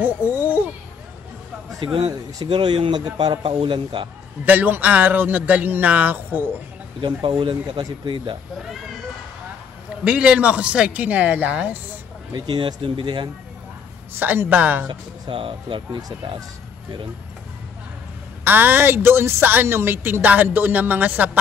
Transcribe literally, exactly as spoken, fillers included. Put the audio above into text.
Oo. Siguro, siguro yung nagpara paulan ka. Dalawang araw na galing na ako. Ilang paulan ka kasi, Frida. Bilhin mo ako sa tsinelas. May tsinelas doon bilihan. Saan ba? Sa, sa Clark Nick sa taas. Meron. Ay, doon sa ano, may tindahan doon ng mga sapatos.